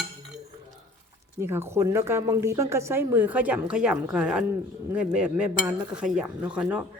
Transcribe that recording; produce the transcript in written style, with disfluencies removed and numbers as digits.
นี่ค่ะ คนแล้วก็บางทีมันก็ใช้มือขยำขยำค่ะ อันแบบแม่บ้านมันก็ขยำเนาะค่ะเนาะ